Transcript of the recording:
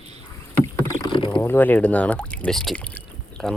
നൂൽ വല ഇടുന്നതാണ് ബെസ്റ്റ്. കാരണം.